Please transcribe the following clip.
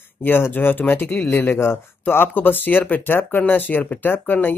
यह जो है ऑटोमेटिकली ले लेगा। तो आपको बस शेयर पे टैप करना है, शेयर पे टैप करना है।